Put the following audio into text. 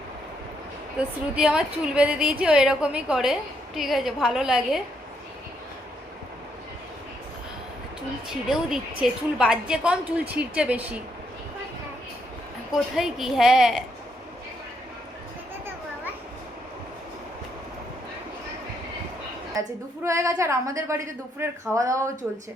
তো শ্রুতি আমার চুল বেঁধে দিয়েছে, ও এরকমই করে, ঠিক আছে, ভালো লাগে। চুল ছিঁড়েও দিচ্ছে, চুল বাজছে কম, চুল ছিঁড়ছে বেশি। কোথায় কি? হ্যাঁ আছে, দুপুর হয়ে গেছে আর আমাদের বাড়িতে দুপুরের খাওয়া দাওয়াও চলছে।